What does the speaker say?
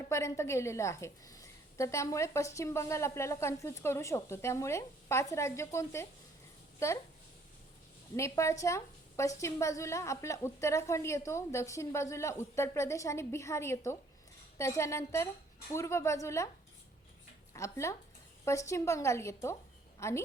पर्यंत गेलेलं आहे. तर त्यामुळे पश्चिम बंगाल आपल्याला कन्फ्यूज करू शकतो. त्यामुळे पाच राज्य कोणते? तर नेपाळच्या पश्चिम बाजूला आपला उत्तराखंड येतो, दक्षिण बाजूला उत्तर प्रदेश आणि बिहार येतो, त्याच्यानंतर पूर्व बाजूला आपला पश्चिम बंगाल येतो आणि.